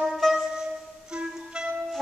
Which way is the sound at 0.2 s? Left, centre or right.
Centre.